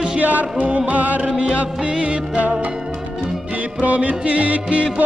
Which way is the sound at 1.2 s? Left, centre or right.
Right.